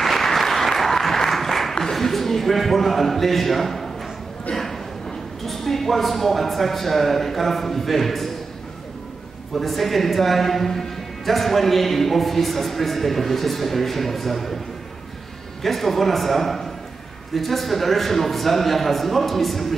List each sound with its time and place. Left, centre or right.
0.0 s applause: centre
2.0 s a man's voice: centre
4.5 s a sound: left
5.4 s a woman's voice: centre
9.6 s a woman's voice: centre
15.6 s a woman's voice: centre